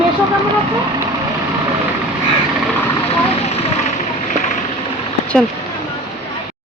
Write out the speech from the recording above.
চল।